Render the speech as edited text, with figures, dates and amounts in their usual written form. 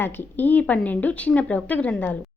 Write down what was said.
ఈ 12 చిన్న ప్రవక్త గ్రంథాలు.